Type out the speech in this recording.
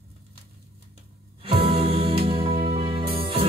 (no speech)